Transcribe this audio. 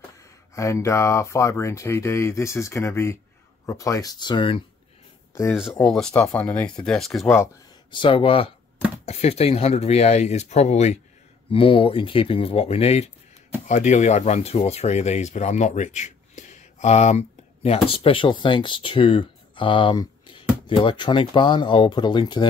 And fiber NTD, this is going to be replaced soon. There's all the stuff underneath the desk as well. So a 1500 VA is probably more in keeping with what we need. Ideally, I'd run 2 or 3 of these, but I'm not rich. Now, special thanks to the Electronic Barn. I will put a link to them.